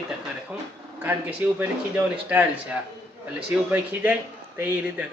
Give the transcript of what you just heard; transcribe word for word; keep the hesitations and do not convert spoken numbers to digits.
રીતે કરે હું, કારણ કે શિવભાઈને ખીજાવાની સ્ટાઇલ છે આ. એટલે શિવભાઈ ખીજાય તો એ રીતે.